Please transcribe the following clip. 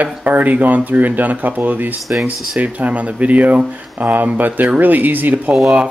I've already gone through and done a couple of these things to save time on the video, but they're really easy to pull off.